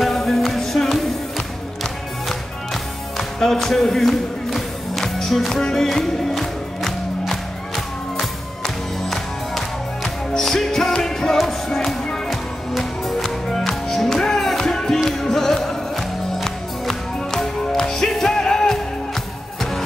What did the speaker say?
I've been missing. I'll tell you truthfully. She coming close now. She now I can feel her. She said.